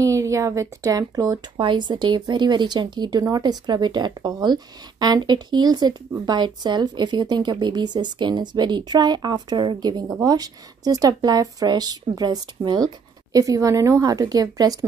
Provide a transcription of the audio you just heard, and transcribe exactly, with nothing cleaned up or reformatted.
Area with damp cloth twice a day, very very gently. Do not scrub it at all, and it heals it by itself. If you think your baby's skin is very dry after giving a wash, just apply fresh breast milk. If you want to know how to give breast milk